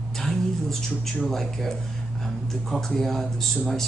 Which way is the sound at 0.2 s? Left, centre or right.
Centre.